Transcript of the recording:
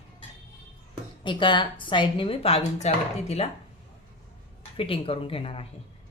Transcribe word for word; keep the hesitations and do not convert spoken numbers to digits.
एका साईडने मी पाव इंचावरती तिला फिटिंग करून घेणार आहे.